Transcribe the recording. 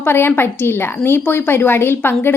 പറയാൻ പറ്റിയില്ല. നീ പോയി പരിപാടിയിൽ.